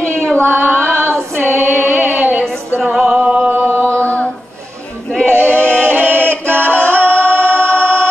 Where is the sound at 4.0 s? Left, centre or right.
Left.